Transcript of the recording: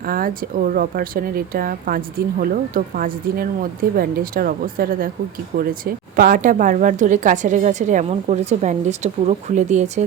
আজ ওর অপারেশনের এটা 5 দিন হলো। তো 5 দিনের মধ্যে ব্যান্ডেজটার অবস্থাটা দেখো কি করেছে। পাটা বারবার ধরে কাছাড়ে কাছাড়ে এমন করেছে, ব্যান্ডেজটা পুরো খুলে দিয়েছে।